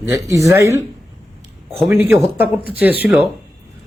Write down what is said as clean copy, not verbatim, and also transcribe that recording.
যে ইসরায়েল খোমেনিকে হত্যা করতে চেয়েছিল।